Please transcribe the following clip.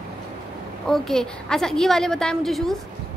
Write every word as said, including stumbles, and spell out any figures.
Okay, अच्छा ये वाले बताएं मुझे शूज़।